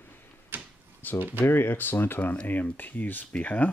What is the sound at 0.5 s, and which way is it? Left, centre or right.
Door, right.